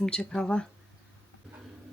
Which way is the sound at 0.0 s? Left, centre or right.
Centre.